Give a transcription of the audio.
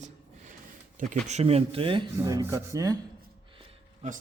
Takie przymięty, delikatnie. A z